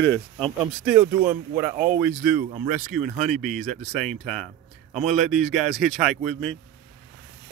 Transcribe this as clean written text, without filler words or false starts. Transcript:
This. I'm still doing what I always do. I'm rescuing honeybees at the same time. I'm gonna let these guys hitchhike with me.